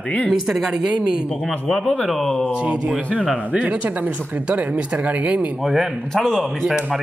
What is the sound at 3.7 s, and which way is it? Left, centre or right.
Speech, right.